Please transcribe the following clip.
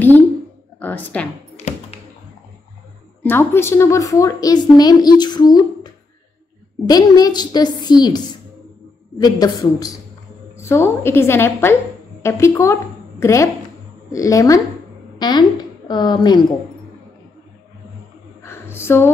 Green stem. Now question number 4 is name each fruit, then match the seeds with the fruits. So it is an apple, apricot, grape, lemon and mango. So